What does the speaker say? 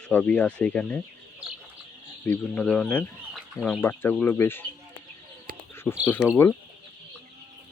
সবই আছে এখানে বিভিন্ন ধরনের, এবং বাচ্চাগুলো বেশ সুস্থ সবল।